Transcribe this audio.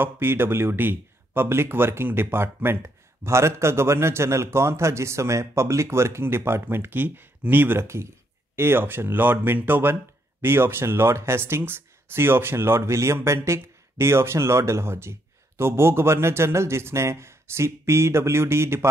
Of PWD, public working department. Bharat का governor general कौन था जिस समय public working department की नींव रखी? A option Lord Minto one, B option Lord Hastings, C option Lord William Bentinck, D option Lord Dalhousie. तो वो गवर्नर जनरल जिसने PWD।